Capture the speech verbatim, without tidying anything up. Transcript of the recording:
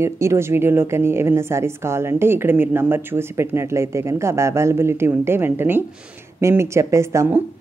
ఈరోజు వీడియోలో కానీ ఏమైనా శారీస్ కావాలంటే ఇక్కడ మీరు నంబర్ చూసి పెట్టినట్లయితే కనుక అవి అవైలబిలిటీ ఉంటే వెంటనే మేము మీకు చెప్పేస్తాము.